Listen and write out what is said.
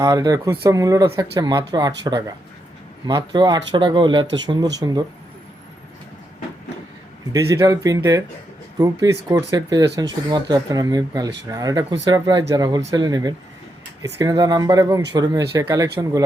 আর এটার খুচরা মূল্যটা থাকছে মাত্র 800 টাকা। মাত্র 800 টাকা হলে এত সুন্দর সুন্দর ডিজিটাল প্রিন্টের two piece coat set পেয়ে যাচ্ছেন শুধুমাত্র আপনারা মিম কালেকশন। আর এটা খুচরা প্রাইস, যারা হোলসেলে নেবেন স্ক্রিনে দেওয়া নাম্বার এবং শোরুমে এসে কালেকশনগুলো।